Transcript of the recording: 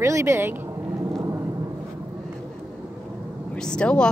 Really big. We're still walking.